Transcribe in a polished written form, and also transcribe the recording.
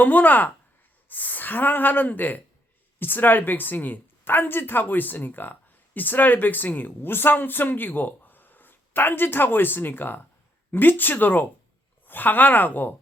너무나 사랑하는데 이스라엘 백성이 딴짓하고 있으니까, 이스라엘 백성이 우상 섬기고 딴짓하고 있으니까 미치도록 화가 나고.